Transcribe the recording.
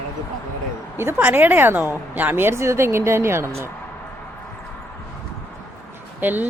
ഇത് പനയുടെയാണോ? ഞാൻ വിചാരിച്ചത് തെങ്ങിന്റെ തന്നെയാണെന്ന്.